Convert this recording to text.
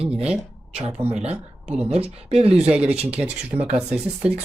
Yine çarpımıyla bulunur. Belirli yüzeyler için kinetik sürtünme katsayısı statik.